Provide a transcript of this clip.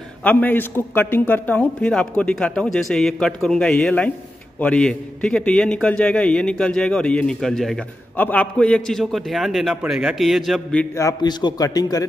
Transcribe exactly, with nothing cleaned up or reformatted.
अब मैं इसको कटिंग करता हूँ, फिर आपको दिखाता हूँ। जैसे ये कट करूँगा ये लाइन और ये, ठीक है, तो ये निकल जाएगा, ये निकल जाएगा और ये निकल जाएगा। अब आपको एक चीज़ों को ध्यान देना पड़ेगा कि ये जब आप इसको कटिंग करें।